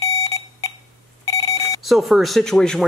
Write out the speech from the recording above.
So for a situation where